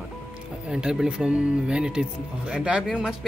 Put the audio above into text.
Entire building from when it is off? Entire building must be.